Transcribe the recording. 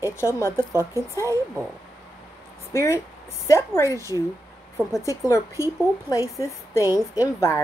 At your motherfucking table. Spirit separated you from particular people, places, things, environments.